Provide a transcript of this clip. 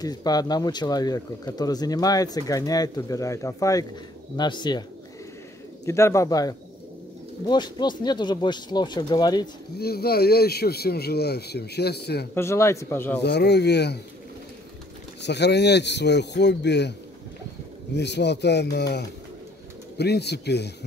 По одному человеку, который занимается, гоняет, убирает. А Фаик на все. Гейдар Бабаев. Больше, просто нет уже больше слов, что говорить. Не знаю, я еще всем желаю всем счастья. Пожелайте, пожалуйста. Здоровья. Сохраняйте свое хобби, несмотря на принципе.